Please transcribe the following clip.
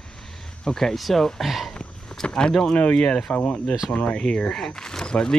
Okay, so I don't know yet if I want this one right here. Okay. But